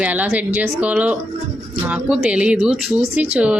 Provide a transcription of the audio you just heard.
ఎలా సెట్ చేసుకోవాలో నాకు తెలియదు, చూసి.